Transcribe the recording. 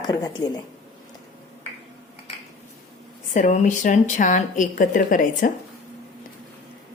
साखर घातलेलं आहे. सर्व मिश्रण छान एकत्र करायचं.